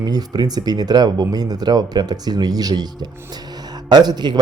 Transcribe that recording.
Мені, в принципі, і не треба, бо мені не треба прям так сильно їжа їхня. Але все-таки, як